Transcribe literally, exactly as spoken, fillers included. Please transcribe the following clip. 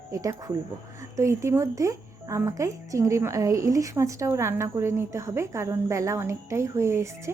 এটা খুলবো। তো ইতিমধ্যে আমাকে চিংড়ি ইলিশ মাছটাও রান্না করে নিতে হবে, কারণ বেলা অনেকটাই হয়ে এসছে।